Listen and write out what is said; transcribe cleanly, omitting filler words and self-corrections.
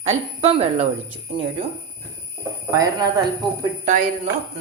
അല്പം വെള്ളം ഒഴിച്ചു. ഇനിയൊരു പയറിനകത്ത് അല്പം ഉപ്പിട്ടായിരുന്നു.